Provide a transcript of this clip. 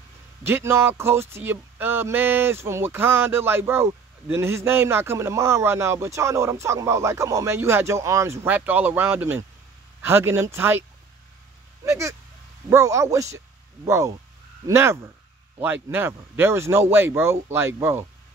Getting all close to your mans from Wakanda. Like, bro, then his name not coming to mind right now, but y'all know what I'm talking about. Like, come on, man. You had your arms wrapped all around him and hugging him tight. Nigga, bro, I wish, bro, never. Like, never. There is no way, bro. Like, bro.